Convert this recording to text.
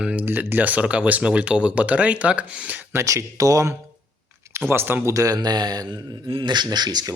для 48 вольтових батарей, так, значить, то у вас там буде не 6 кВт.